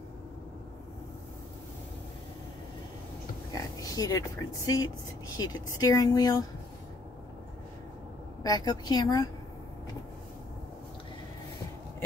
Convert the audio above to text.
Got heated front seats, heated steering wheel, backup camera.